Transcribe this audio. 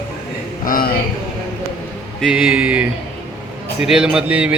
हां, ती सिरियलमधली.